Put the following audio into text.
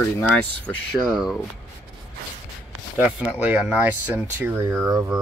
Pretty nice for show. Definitely a nice interior.